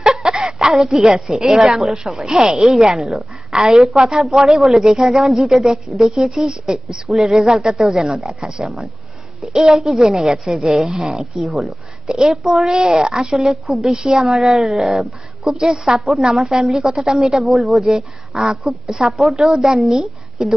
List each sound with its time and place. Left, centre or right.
0.0 s a woman's voice: centre
7.1 s a woman's voice: centre
13.4 s a woman's voice: centre
15.5 s a woman's voice: centre
17.9 s a woman's voice: centre
19.7 s a woman's voice: centre